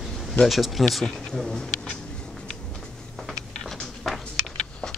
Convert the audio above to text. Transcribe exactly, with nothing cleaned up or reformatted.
Да, сейчас принесу. Давай.